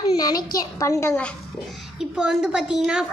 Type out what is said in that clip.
நினைக்க பண்ணிட்டேங்க. இப்போ வந்து பார்த்தீங்கன்னா.